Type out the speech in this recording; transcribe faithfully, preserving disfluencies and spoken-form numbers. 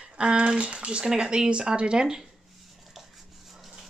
And I'm just gonna get these added in.